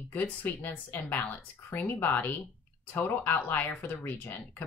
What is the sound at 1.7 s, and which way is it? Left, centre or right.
A woman's voice, left.